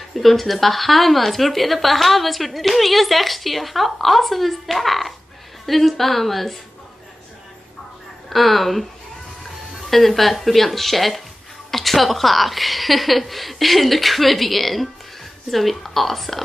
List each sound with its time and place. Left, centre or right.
0.1 s a woman's voice: centre
8.3 s a woman's voice: centre
9.8 s a woman's voice: centre